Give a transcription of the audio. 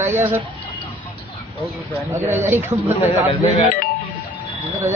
गया सर। और कुछ है नहीं। अगर रजाई कंबल तो।